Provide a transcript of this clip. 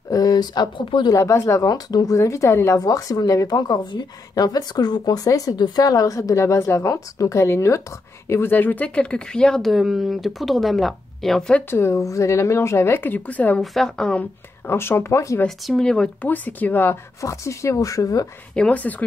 À propos de la base lavante, donc je vous invite à aller la voir si vous ne l'avez pas encore vue. Et en fait, ce que je vous conseille, c'est de faire la recette de la base lavante, donc elle est neutre, et vous ajoutez quelques cuillères de poudre d'amla. Et en fait, vous allez la mélanger avec, et du coup, ça va vous faire un shampoing qui va stimuler votre pousse et qui va fortifier vos cheveux. Et moi, c'est ce que